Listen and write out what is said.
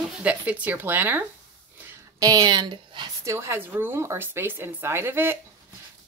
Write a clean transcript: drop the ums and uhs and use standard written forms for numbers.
That fits your planner and still has room or space inside of it.